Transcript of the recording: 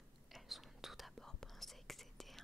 Elles ont tout d'abord pensé que c'était